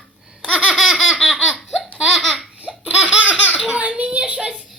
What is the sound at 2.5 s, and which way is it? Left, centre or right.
Laughter, right.